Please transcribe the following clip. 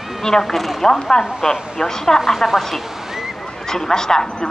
2の組4番手吉田朝子氏、移りました。